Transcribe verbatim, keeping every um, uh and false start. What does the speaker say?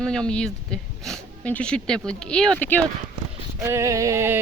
На ньому їздити. Він чуть-чуть тепленький. І отакий от е,